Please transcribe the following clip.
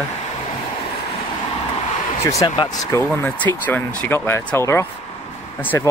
She was sent back to school, and the teacher, when she got there, told her off and said,